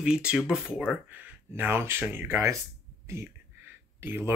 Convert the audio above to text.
V2 before. Now I'm showing you guys the